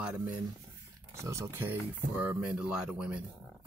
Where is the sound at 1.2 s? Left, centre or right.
Centre.